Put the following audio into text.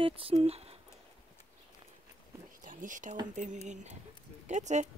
Sitzen. Mich da nicht darum bemühen. Grüezi.